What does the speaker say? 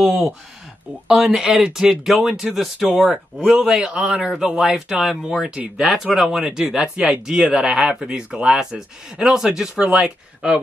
Unedited, go into the store, will they honor the lifetime warranty? That's what I want to do. That's the idea that I have for these glasses. And also just for like,